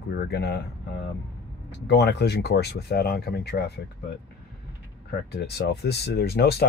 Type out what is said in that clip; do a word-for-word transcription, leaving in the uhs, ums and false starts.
We were gonna um, go on a collision course with that oncoming traffic, but corrected itself. This, there's no stop.